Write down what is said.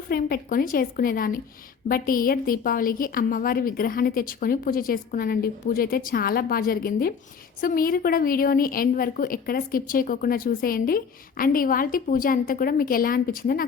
Frame పెట్టుకొని చేసుకునేదాన్ని. But ఈ ఇయర్ దీపావళికి అమ్మవారి విగ్రహాన్ని తెచ్చుకొని పూజ చేసుకున్నానండి. పూజ అయితే చాలా బాగా జరిగింది. సో మీరు కూడా వీడియోని ఎండ్ వరకు ఎక్కడ స్కిప్ చేయకోకుండా చూసేయండి. అండ్ ఇవాళ పూజ అంతా కూడా మీకు ఎలా అనిపించిందో నాకు